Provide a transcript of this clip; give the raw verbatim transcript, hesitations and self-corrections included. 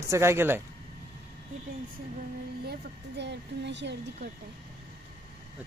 काय केलंय? ही पेन्सिल बनवलेली आहे, फक्त त्यातून अशी अर्धी कट आहे.